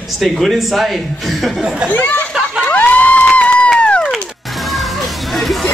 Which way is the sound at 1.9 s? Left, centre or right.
Left.